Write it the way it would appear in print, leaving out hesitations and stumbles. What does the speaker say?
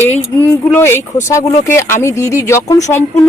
এই খোসাগুলোকে আমি দিয়ে দিই। যখন সম্পূর্ণ।